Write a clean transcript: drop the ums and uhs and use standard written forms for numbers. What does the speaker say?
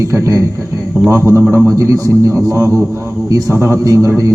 സ്വീകരിക്കട്ടെ. അള്ളാഹു നമ്മുടെ മജ്ലിസിന് അള്ളാഹു ഈ സദാത്യങ്ങളുടെയും.